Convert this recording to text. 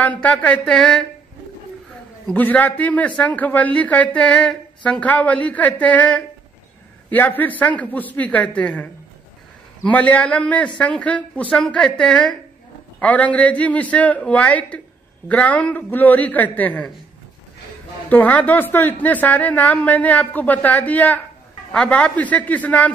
शांता कहते हैं, गुजराती में शंखवल्ली कहते हैं, शंखावली कहते हैं या फिर शंख पुष्पी कहते हैं। मलयालम में शंख पुषम कहते हैं और अंग्रेजी में इसे white ground glory कहते हैं। तो हाँ दोस्तों, इतने सारे नाम मैंने आपको बता दिया। अब आप इसे किस नाम